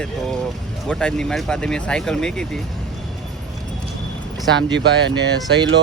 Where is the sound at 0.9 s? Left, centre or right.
Centre.